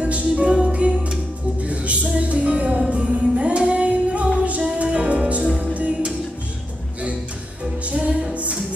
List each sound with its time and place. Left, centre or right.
0.0 s music: right
7.8 s music: right